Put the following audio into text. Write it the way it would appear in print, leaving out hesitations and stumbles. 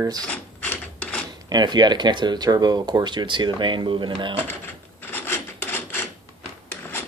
And if you had it connected to the turbo, of course, you would see the vane move in and out.